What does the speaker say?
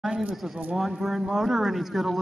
This is a long burn motor, and he's got a little.